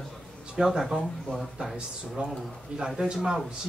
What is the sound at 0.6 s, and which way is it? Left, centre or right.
Speech, centre.